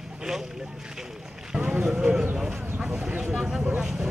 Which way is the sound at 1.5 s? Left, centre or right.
Right.